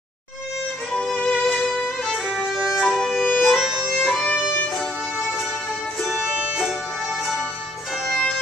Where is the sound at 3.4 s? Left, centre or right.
Centre.